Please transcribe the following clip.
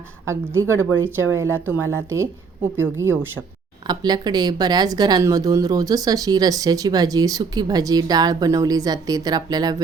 अगदी गडबडीच्या वेळेला तुम्हाला ते उपयोगी येऊ शकतं. आपल्याकडे बऱ्याच घरांमधून रोजच अशी रस्स्याची भाजी, सुकी भाजी, डाळ बनवली जाते, तर आपल्याला.